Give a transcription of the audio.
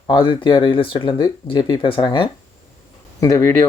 Aditya real எஸ்டேட்லேருந்து JP பேசுகிறேங்க. இந்த video.